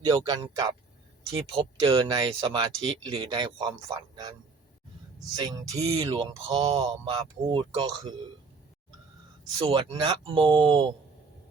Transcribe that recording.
เดียวกันกับที่พบเจอในสมาธิหรือในความฝันนั้น สิ่งที่หลวงพ่อมาพูดก็คือ สวดนะโม